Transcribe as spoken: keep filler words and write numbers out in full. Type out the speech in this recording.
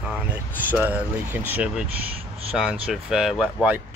And it's uh, leaking sewage, signs of uh, wet wipes.